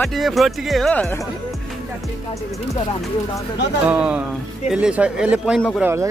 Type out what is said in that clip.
40 40 हो। यसले पोइन्टमा कुरा गर्छ।